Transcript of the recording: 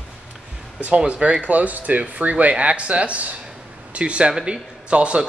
This home is very close to freeway access, 270. It's also